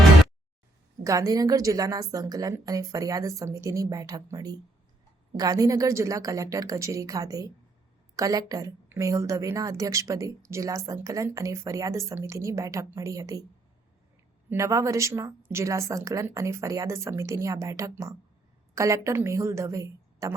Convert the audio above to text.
ગાંધીનગર જિલ્લાના સંકલન અને ફરિયાદ સમિતિની બેઠક મળી. ગાંધીનગર જિલ્લા કલેક્ટર કચેરી ખાતે કલેક્ટર મેહુલ દવેના અધ્યક્ષપદે જિલ્લા સંકલન અને ફરિયાદ સમિતિની બેઠક મળી હતી. નવા વર્ષમાં જિલ્લા સંકલન અને ફરિયાદ સમિતિની આ બેઠકમાં કલેક્ટર મેહુલ દવે તમામ